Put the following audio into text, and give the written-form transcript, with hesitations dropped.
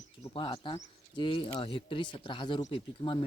की बाबा आता जे हेक्टरी 17,000 रुपये पीक विमा.